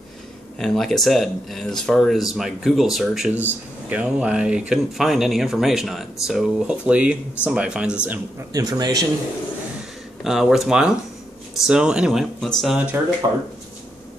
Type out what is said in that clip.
And like I said, as far as my Google searches go, I couldn't find any information on it. So hopefully somebody finds this information worthwhile. So anyway, let's tear it apart.